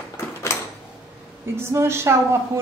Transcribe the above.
E desmanchar uma por